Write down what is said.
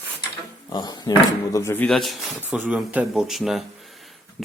O, nie wiem, czy było dobrze widać. Otworzyłem te boczne.